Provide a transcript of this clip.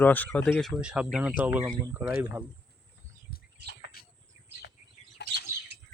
রস খাওয়া থেকে সবাই সাবধানতা অবলম্বন করাই ভালো।